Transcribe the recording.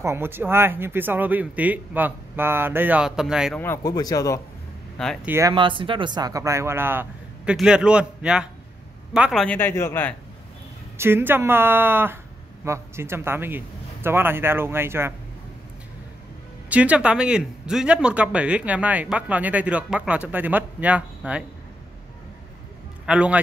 Khoảng 1,2 triệu nhưng phía sau nó bị một tí. Vâng, và đây giờ tầm này nó cũng là cuối buổi chiều rồi. Đấy, thì em xin phép được xả cặp này gọi là kịch liệt luôn nhá. Bác nào nhanh tay được này. 900 vâng, 980.000. Cho bác nào nhanh tay alo ngay cho em. 980.000, duy nhất một cặp 7X ngày hôm nay, bác nào nhanh tay thì được, bác nào chậm tay thì mất nha. Đấy. Alo ngay.